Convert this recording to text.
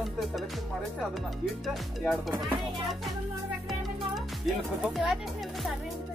ಅಂತ ಸೆಲೆಕ್ಷನ್ ಮಾಡಿ ಅದನ್ನ ಇಟ್ಟ 2 ಇಲ್ಲಿ.